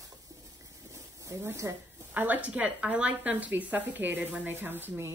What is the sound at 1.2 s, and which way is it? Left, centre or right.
Speech, right.